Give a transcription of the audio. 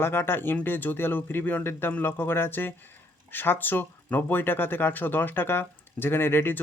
ফালাকাটা ইউনিটে জ্যোতি আলু ফ্রি বিয়ন্ডের দাম লক্ষ্য করা আছে 790 টাকা থেকে 810 টাকা, যেখানে রেডি।